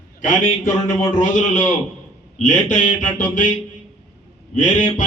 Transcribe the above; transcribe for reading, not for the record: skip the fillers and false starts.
కానీ ఇంకో 2-3 రోజులలో లేట్ అయ్యేటట్టుంది. వేరే.